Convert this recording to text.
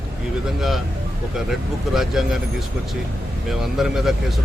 ఈ విధంగా ఒక రెడ్ బుక్ రాజ్యాంగాన్ని తీసుకొచ్చి మేము అందరి మీద కేసులు.